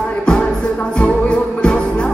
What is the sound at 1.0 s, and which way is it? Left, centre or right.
Music, centre.